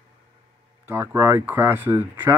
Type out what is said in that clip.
Darkrai crashes.